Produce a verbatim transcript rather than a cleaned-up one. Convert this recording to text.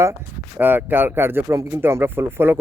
কার্যক্রম কিন্তু আমরা ফলো।